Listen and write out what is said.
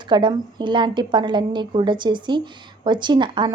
ఉతకడం ఇలాంటి పనులన్నీ కూడా చేసి వచ్చిన.